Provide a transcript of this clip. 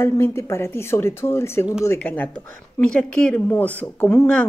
Realmente para ti, sobre todo el segundo decanato. Mira qué hermoso, como un ángel.